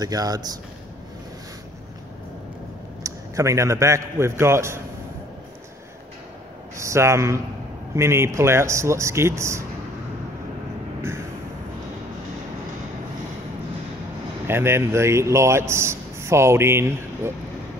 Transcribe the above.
The guards. Coming down the back, we've got some mini pull-out skids, and then the lights fold in.